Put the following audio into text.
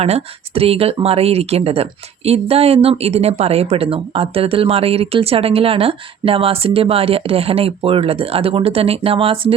സ്ത്രീകൾ മറയിരിക്കേണ്ടത്. ഇദ്ദ എന്നും ഇതിനെ പറയപ്പെടുന്നു. അത്തരത്തിൽ മറയിരിക്കൽ ചടങ്ങിലാണ് നവാസിന്റെ ഭാര്യ രഹന ഇപ്പോഴുള്ളത്. അതുകൊണ്ട് തന്നെ നവാസിന്റെ